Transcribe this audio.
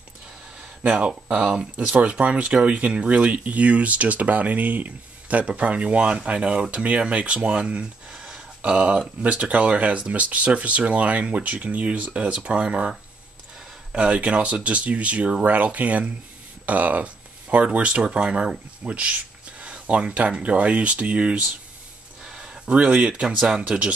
Now, as far as primers go, you can really use just about any type of primer you want. I know Tamiya makes one. Mr. Color has the Mr. Surfacer line, which you can use as a primer. You can also just use your rattle can hardware store primer, which a long time ago I used to use. Really, it comes down to just